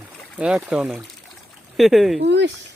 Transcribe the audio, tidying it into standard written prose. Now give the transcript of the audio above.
একটাও নাই। উস।